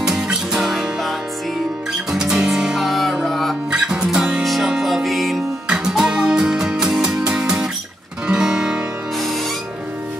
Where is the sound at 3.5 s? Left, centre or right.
Centre.